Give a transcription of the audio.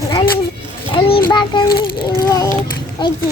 আমি বাগানে।